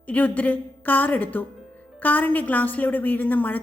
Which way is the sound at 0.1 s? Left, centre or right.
Left.